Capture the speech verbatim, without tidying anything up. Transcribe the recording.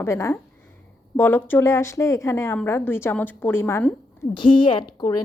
হবে না। বলক চলে আসলে এখানে আমরা দুই চামচ পরিমাণ ঘি অ্যাড করে।